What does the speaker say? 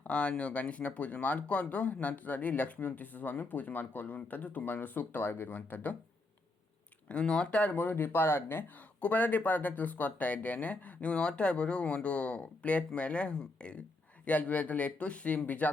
ನೀವು ಗಣೇಶನ ಪೂಜೆ ಮಾಡಿಕೊಂಡು ನಂತರದಲ್ಲಿ ಲಕ್ಷ್ಮೀ ವೆಂಕಟೇಶ್ವರ ಸ್ವಾಮಿ ಪೂಜೆ ಮಾಡಿಕೊಳ್ಳುವಂಥದ್ದು ತುಂಬಾ ಸೂಕ್ತವಾಗಿರುವಂಥದ್ದು. ನೀವು ನೋಡ್ತಾ ಇರ್ಬೋದು ದೀಪಾರಾಧನೆ, ಕುಬೇರ ದೀಪಾರಾಧನೆ ತಿಳಿಸ್ಕೊಡ್ತಾ ಇದ್ದೇನೆ. ನೀವು ನೋಡ್ತಾ ಇರ್ಬೋದು, ಒಂದು ಪ್ಲೇಟ್ ಮೇಲೆ ಎಲ್ವೇದಲ್ಲಿ ಇಟ್ಟು ಶ್ರೀ ಬೀಜ.